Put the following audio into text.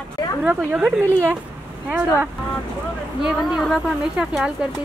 उर्वा को योगर्ट मिली है उर्वा? ये बंदी उर्वा को हमेशा ख्याल करती।